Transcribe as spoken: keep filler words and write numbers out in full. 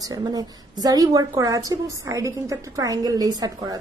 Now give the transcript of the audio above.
মানে জারি ওয়ার্ক করা আছে এবং সাইডে কিন্তু একটা triangle less add করা।